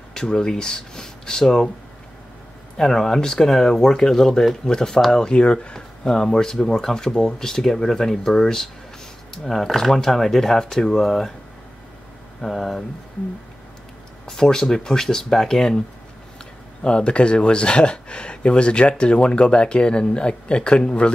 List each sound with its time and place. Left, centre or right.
0.1 s speech: centre
2.8 s speech: centre
12.4 s speech: centre
14.2 s speech: centre
16.8 s speech: left